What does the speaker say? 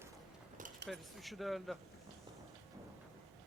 Süperiz. Üçü de öldü.